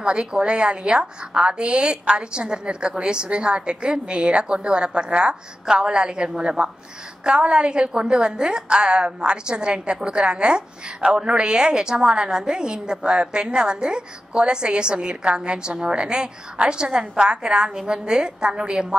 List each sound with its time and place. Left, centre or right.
0.0 s a woman's voice: right